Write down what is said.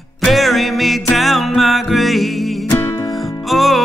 Bury me down my grave. Oh.